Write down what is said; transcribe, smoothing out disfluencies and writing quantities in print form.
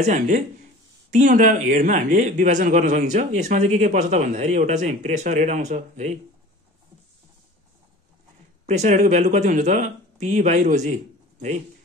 चाहिँ हामीले तीनवटा हेडमा हामीले विभाजन गर्न सकिन्छ। यसमा चाहिँ के के पर्छ त भन्दाखेरि एउटा चाहिँ प्रेसर हेड आउँछ है। प्रेसर हेडको भ्यालु कति हुन्छ त? पी बाई रोजी है।